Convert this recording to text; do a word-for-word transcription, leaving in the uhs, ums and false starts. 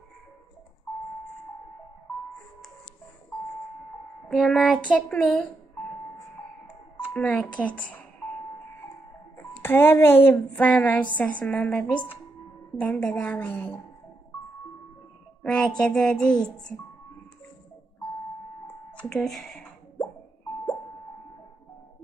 Bir market mi? Market. Para verip vermem istersen ama biz ben bedava vereyim. Market ödüğü için. Dur.